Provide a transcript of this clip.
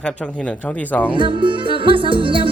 ครับช่องที่ 1 ช่องที่ 2 มาซ้ำยำ